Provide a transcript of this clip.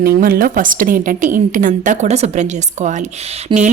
నియమంలో ఫస్ట్ది ఏంటంటే ఇంటినంతా కూడా శుభ్రం చేసుకోవాలి. నీళ్ళ.